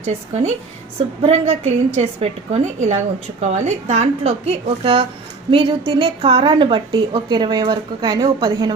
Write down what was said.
చేసుకొని శుభ్రంగా క్లీన్ చేసి పెట్టుకొని ఇలా ఉంచుకోవాలి. దాంట్లోకి ఒక మీరు తినే కారాన్ని బట్టి ఒక 20 వరకు కానీ ఒక 15.